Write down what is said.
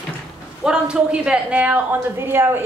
What I'm talking about now on the video